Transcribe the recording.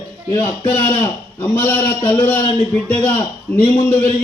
మీరు అక్కలారా, అమ్మలారా, తల్లులారా, నీ బిడ్డగా నీ ముందు వెలిగి.